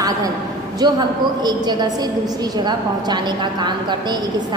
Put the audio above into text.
साधन जो हमको एक जगह से दूसरी जगह पहुंचाने का काम करते हैं, एक स्थान।